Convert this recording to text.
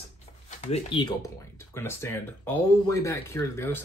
The Eagle Point. I'm gonna stand all the way back here to the other side.